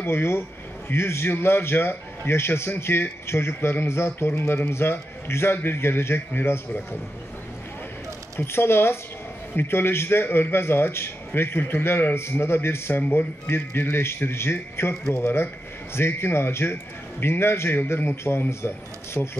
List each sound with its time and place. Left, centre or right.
0.0 s a man's voice: left
8.4 s a man's voice: left
19.2 s speech: left